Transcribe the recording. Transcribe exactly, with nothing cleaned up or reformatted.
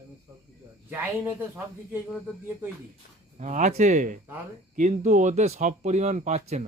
জাইমেতে সব কিছু এগুলো তো দিয়ে তৈরি। হ্যাঁ, আছে। তাহলে? কিন্তু ওতে সব পরিমাণ পাচ্ছে না।